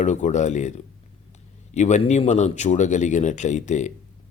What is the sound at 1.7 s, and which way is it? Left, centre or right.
Speech, left.